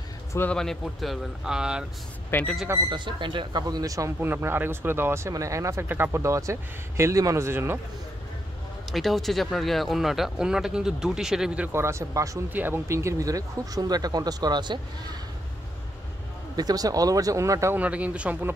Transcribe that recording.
ফুলাতা বানিয়ে পড়তে পারবেন। আর প্যান্টের যে কাপড়টা আছে, প্যান্টের কাপড় কিন্তু সম্পূর্ণ আপনার 2.5 গজ করে দেওয়া আছে, মানে এনাফ একটা কাপড় দেওয়া আছে হেলদি মানুষদের জন্য। এটা হচ্ছে যে আপনার ওড়নাটা কিন্তু দুটি শেডের ভিতরে করা আছে, বাসন্তী এবং পিঙ্কের ভিতরে খুব সুন্দর একটা কন্ট্রাস্ট করা আছে। দেখতে পাচ্ছেন অল ওভার যে ওড়নাটা কিন্তু সম্পূর্ণ।